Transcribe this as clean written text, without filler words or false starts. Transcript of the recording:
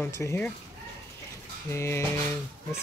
Onto here, and let's